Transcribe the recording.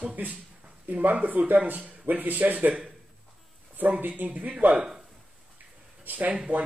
Put this in wonderful terms when he says that from the individual standpoint,